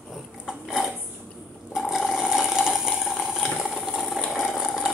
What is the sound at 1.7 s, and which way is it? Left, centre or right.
Ratchet, centre.